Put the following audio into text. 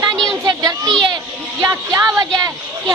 नहीं उनसे डरती है या क्या वजह है कि।